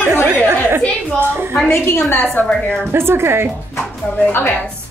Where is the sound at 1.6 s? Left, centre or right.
Left.